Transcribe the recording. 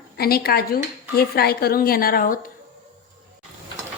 आणि काजू हे फ्राय करून घेणार आहोत.